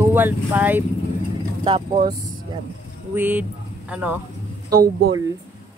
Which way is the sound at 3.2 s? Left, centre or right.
Centre.